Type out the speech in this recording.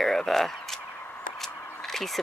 Of a piece of